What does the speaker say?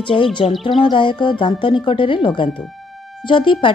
ଯାଇ ଯନ୍ତ୍ରଣାଦାୟକ ଦାନ୍ତ ନିକଟରେ ଲଗାନ୍ତୁ। ଯଦି।